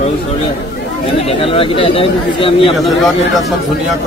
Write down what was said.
ওচৰলৈ আমি ডেকা ল'ৰাকেইটা এটাই কৈছোঁ যে আমি আপোনালোকে ধুনীয়াকৈ।